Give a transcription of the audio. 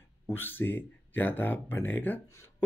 उससे ज़्यादा बनेगा।